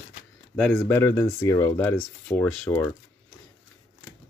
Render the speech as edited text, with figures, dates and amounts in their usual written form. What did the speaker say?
That is better than zero, that is for sure.